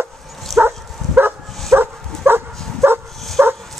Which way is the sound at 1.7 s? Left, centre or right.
Right.